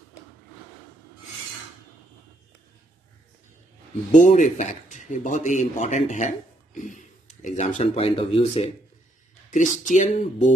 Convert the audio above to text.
Bohr effect ये बहुत ही important है examination point of view से। क्रिस्टियन।